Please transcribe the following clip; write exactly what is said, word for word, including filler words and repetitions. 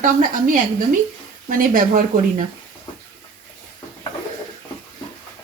আমরা আমি একদমই মানে ব্যবহার করি না।